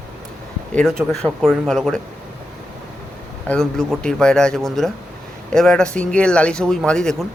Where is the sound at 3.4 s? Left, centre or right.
Centre.